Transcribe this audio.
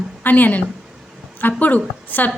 అని అనెను. అప్పుడు.